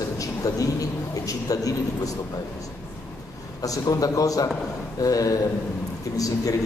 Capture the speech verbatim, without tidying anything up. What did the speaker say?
Cittadini e cittadine di questo Paese. La seconda cosa eh, che mi sentirei di